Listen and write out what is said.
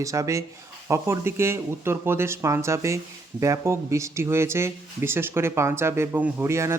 হিসাবে। অপরদিকে উত্তরপ্রদেশ, পাঞ্জাবে ব্যাপক বৃষ্টি হয়েছে, বিশেষ করে পাঞ্জাব এবং হরিয়ানা।